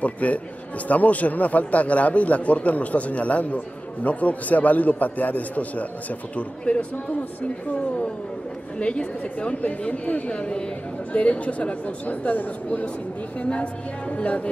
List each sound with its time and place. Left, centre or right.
0.0 s a man's voice: left
8.7 s a man's voice: left